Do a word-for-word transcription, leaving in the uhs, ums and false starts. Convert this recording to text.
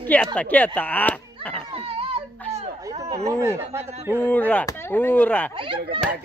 Quieta, quieta. Ah. Uh, hurra, hurra.